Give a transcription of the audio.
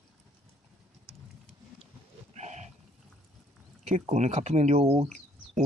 結構ね、カップ麺量。